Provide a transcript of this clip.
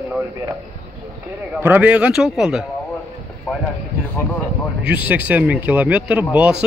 Пробеги канча болуп калды? 180 000 километр. Баасы.